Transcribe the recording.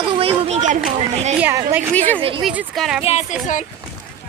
The way when we get home. And then Yeah, like we just got out. Yeah, it's this one.